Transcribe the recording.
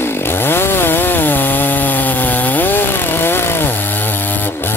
(no speech)